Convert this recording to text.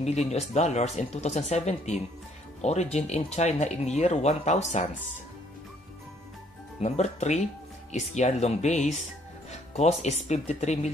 Million US dollars in 2017, origin in China in year 1000s. Number 3 is Qianlong Base. Cost is $53 million.